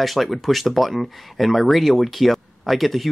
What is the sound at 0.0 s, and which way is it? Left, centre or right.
Speech, centre.